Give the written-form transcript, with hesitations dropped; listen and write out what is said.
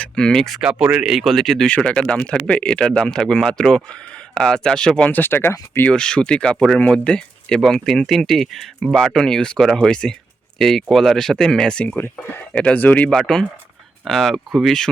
Mix কাপড়ের এই quality 200 টাকা দাম থাকবে। এটার দাম থাকবে মাত্র 450 টাকা, পিওর সুতি কাপড়ের মধ্যে এবং তিনটি বাটন ইউজ করা হয়েছে এই কলারের সাথে ম্যাচিং করে। এটা জরি বাটন, খুবই।